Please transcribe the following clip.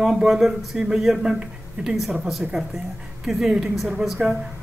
हम बॉयलर की measurement heating surface से करते हैं, कितनी हीटिंग सरफेस का।